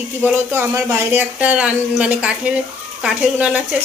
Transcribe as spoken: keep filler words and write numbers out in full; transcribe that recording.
কি বলতো, আমার বাইরে একটা রান মানে কাঠের কাঠের উনান আছে।